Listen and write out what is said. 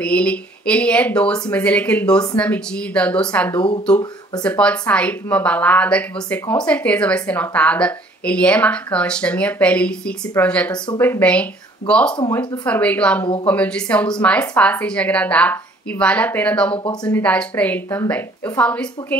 Dele. Ele é doce, mas ele é aquele doce na medida, doce adulto. Você pode sair pra uma balada que você com certeza vai ser notada. Ele é marcante, na minha pele ele fixa e projeta super bem. Gosto muito do Faraway Glamour, como eu disse, é um dos mais fáceis de agradar e vale a pena dar uma oportunidade pra ele também. Eu falo isso porque